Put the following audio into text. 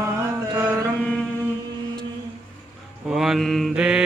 Mataram. Vande.